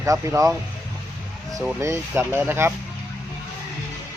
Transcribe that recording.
ครับพี่น้อง สูตรนี้จัดเลยนะครับ